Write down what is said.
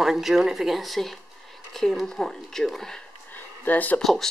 And June, if you can see, Kim Hwan Jun. That's the poster.